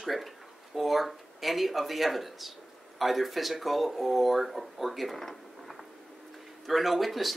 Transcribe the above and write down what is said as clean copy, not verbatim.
Or any of the evidence, either physical or given. There are no witness